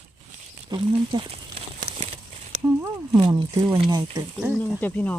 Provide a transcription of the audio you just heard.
ตุ่มหนึ่งจ้ะ หมู่นี่ถือว่าใหญ่เติบ ตุ่มหนึ่งจ้ะพี่น้อง